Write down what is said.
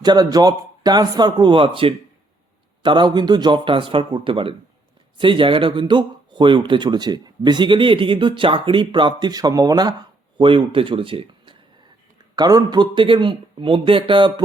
যারা job transfer করবো ভাবছেন, তারাও কিন্তু জব ট্রান্সফার করতে পারেন। সেই জায়গাটাও কিন্তু হয়ে উঠতে চলেছে। বেসিক্যালি এটি কিন্তু চাকরি প্রাপ্তির সম্ভাবনা হয়ে উঠতে চলেছে, কারণ প্রত্যেকের মধ্যে একটা।